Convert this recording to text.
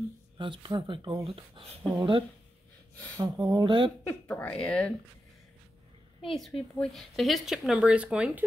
That's perfect. Hold it. Hold it. Hold it. Brian. Hey, sweet boy. So his chip number is going to